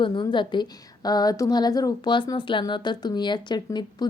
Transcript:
बनून जाते. तुम्हाला जर उपवास नसला ना तर तुम्ही या चटणीत.